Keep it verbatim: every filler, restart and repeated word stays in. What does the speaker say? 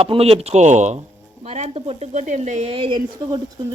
అప్పుడు నువ్వు చెప్పుకో. మరి అంత పొట్టు కొట్టి ఏం లే, ఎలుసుకో కొట్టించుకుంది.